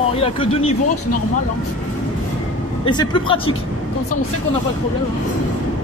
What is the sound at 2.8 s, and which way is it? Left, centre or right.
Speech, centre.